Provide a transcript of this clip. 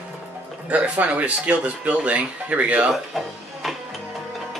Gotta find a way to scale this building. Here we go.